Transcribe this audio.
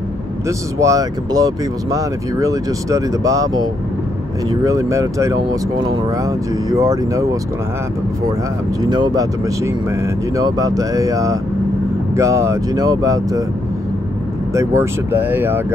This is why it can blow people's mind. If you really just study the Bible and you really meditate on what's going on around you, you already know what's going to happen before it happens. You know about the machine man. You know about the AI God. You know about they worship the AI.